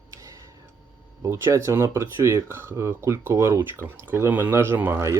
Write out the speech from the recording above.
Получається, вона працює як кулькова ручка. Коли ми нажимаємо,